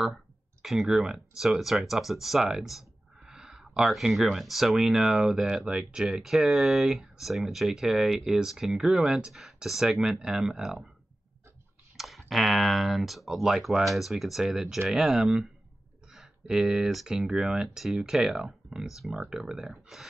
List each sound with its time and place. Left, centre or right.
0.6 s speech: centre
3.2 s a sound: centre
3.9 s speech: centre
5.7 s speech: centre
12.0 s speech: centre